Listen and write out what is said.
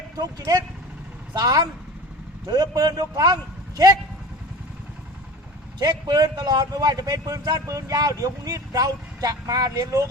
ทุกชนิด 3. ถือปืนทุกครั้ง เช็คปืนตลอดไม่ว่าจะเป็นปืนสั้นปืนยาว เดี๋ยวพรุ่งนี้เราจะมาเรียนรู้